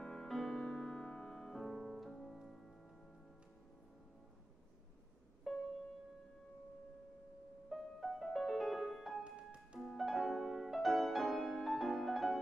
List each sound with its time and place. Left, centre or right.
0.0 s music: centre
2.0 s music: centre
5.5 s music: centre
7.7 s music: centre
9.2 s music: right
9.8 s music: centre